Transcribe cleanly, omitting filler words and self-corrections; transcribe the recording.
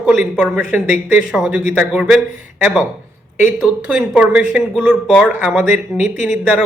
সকল ইনফরমেশন দেখতে সহযোগিতা করবেন এবং এই তথ্য ইনফরমেশনগুলোর পর আমাদের নীতি নির্ধারক।